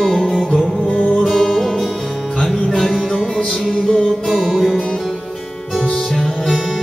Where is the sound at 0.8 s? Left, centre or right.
Left.